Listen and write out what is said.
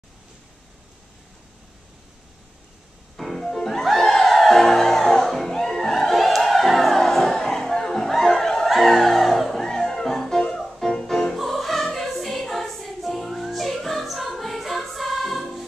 Oh, have you seen our Cindy? She comes from way down south.